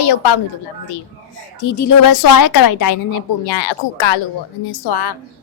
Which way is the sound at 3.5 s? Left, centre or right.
Left.